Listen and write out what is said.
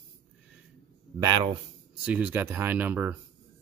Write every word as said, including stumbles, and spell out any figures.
Battle. See who's got the high number.